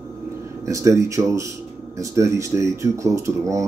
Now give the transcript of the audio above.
Instead, he stayed too close to the wrong